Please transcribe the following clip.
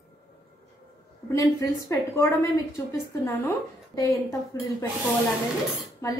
ఇప్పుడు నేను ఫ్రిల్స్ పెట్టుకోవడమే మీకు చూపిస్తున్నాను, అంటే ఎంత ఫ్రిల్ పెట్టుకోవాలనేది మళ్ళీ.